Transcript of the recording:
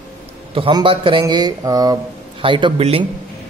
तो हम बात करेंगे height of building.